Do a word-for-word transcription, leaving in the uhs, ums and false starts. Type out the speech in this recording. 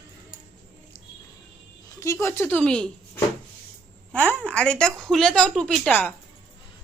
কি করছো তুমি? হ্যাঁ, আর এটা খুলে দাও টুপিটা।